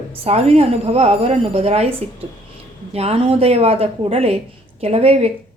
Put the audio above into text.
ಸಾವಿನ ಅನುಭವ ಅವರನ್ನು ಬದಲಾಯಿಸಿತ್ತು. ಜ್ಞಾನೋದಯವಾದ ಕೂಡಲೇ ಕೆಲವೇ.